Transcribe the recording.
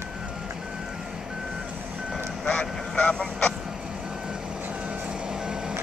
Stop him.